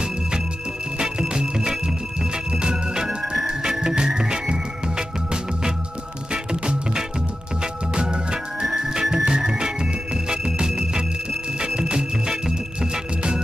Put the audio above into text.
(no speech)